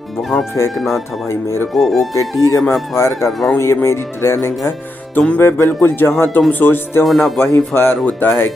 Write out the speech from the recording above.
वहाँ फेंकना था भाई मेरे को। ओके ठीक है, मैं फायर कर रहा हूँ, ये मेरी ट्रेनिंग है। तुम भी बिल्कुल जहाँ तुम सोचते हो ना वहीं फायर होता है।